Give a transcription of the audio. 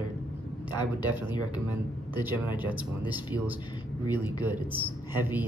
I would definitely recommend the GeminiJets one. This feels really good. It's heavy